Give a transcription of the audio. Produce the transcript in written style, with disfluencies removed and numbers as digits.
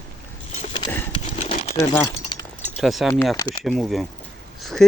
Trzeba czasami, jak to się mówią,